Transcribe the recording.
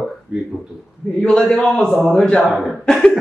Büyük mutluluk. Yola devam o zaman hocam. Aynen.